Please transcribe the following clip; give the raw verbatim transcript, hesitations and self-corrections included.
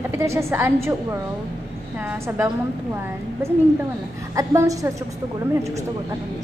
Lapit na siya sa Anjo World, na sa Belmont one. Basta ning na. At bang siya sa Chooks to Go. Lami na Chooks to Go. Tanon.